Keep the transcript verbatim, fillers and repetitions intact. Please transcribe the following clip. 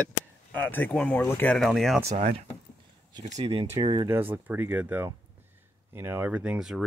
I'll take one more look at it on the outside. As you can see, the interior does look pretty good though. You know, everything's